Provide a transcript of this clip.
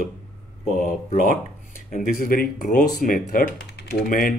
The plot, and this is very gross method. Women.